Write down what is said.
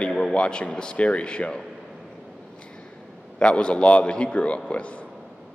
Were watching the scary show. That was a law that he grew up with.